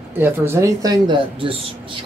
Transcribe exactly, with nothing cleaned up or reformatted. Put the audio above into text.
If there's anything that just